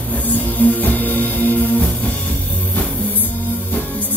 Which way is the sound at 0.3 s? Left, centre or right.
Left.